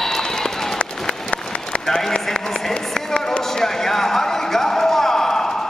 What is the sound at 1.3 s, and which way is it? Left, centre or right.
Run, left.